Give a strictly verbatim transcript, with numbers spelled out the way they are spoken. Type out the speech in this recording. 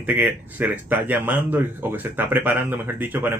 Que se le está llamando o que se está preparando, mejor dicho, para